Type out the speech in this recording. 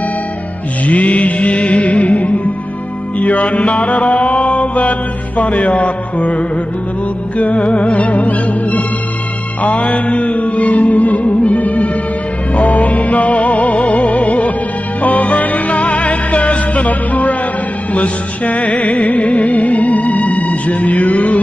Gigi, you're not at all that funny, awkward little girl I knew. Oh no, overnight there's been a breathless change in you.